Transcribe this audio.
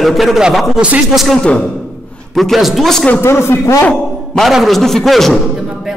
Eu quero gravar com vocês duas cantando. Porque as duas cantando ficou maravilhoso. Não ficou, Ju? Deu uma bela.